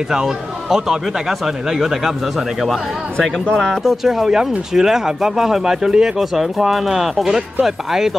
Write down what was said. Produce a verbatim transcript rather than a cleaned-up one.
就我代表大家上嚟啦。如果大家唔想上嚟嘅話，就係咁多啦。到最後忍唔住咧，行翻翻去買咗呢一個相框啦。我覺得都係擺喺度。